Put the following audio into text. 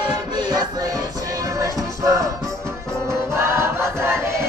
Пиослы синмыськиськом. Ула вазале.